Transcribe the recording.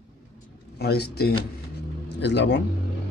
A este eslabón.